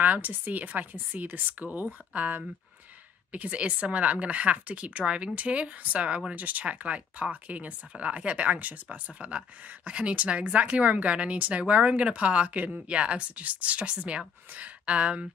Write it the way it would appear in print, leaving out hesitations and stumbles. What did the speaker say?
To see if I can see the school, because it is somewhere that I'm going to have to keep driving to. So I want to just check like parking and stuff like that. I get a bit anxious about stuff like that. Like I need to know exactly where I'm going. I need to know where I'm going to park, and yeah, else it just stresses me out.